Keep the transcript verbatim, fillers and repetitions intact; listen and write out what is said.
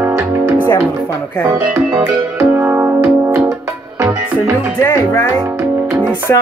Let's have a little fun, okay? It's a new day, right? Need something.